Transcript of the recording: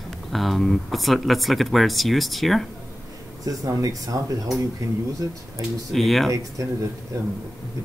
Let's look at where it's used here. This is now an example how you can use it. I used it. Yeah. I extended it.